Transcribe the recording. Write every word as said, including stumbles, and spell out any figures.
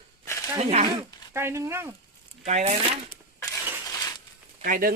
ไก่หนึ่งน่องไก่หนึ่งน่อง ไก่อะไรนะ ไก่เดิง